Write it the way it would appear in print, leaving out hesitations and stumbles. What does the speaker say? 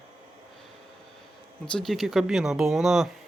Ну, це тільки кабіна, бо вона.